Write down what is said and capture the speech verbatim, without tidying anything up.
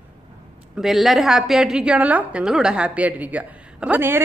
അപ്പോൾ എല്ലാവരും ഹാപ്പി ആയിട്ടിരിക്കുകയാണല്ലോ, ഞങ്ങളിവിടെ ഹാപ്പി ആയിട്ടിരിക്കുക. അപ്പോൾ നേരെ.